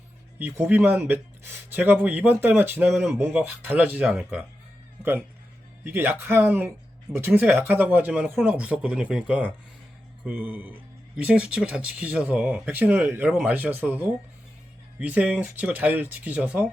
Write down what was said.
이 고비만 제가 보기 이번 달만 지나면은 뭔가 확 달라지지 않을까. 그러니까 이게 약한, 뭐 증세가 약하다고 하지만 코로나가 무섭거든요. 그러니까 그 위생 수칙을 잘 지키셔서 백신을 여러 번 맞으셨어도 위생 수칙을 잘 지키셔서.